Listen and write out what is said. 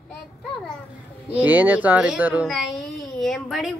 ఏం చేస్తున్నారు ఇద్దరు? ఏం బడి?